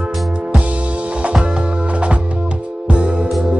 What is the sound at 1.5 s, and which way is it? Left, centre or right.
Music, right.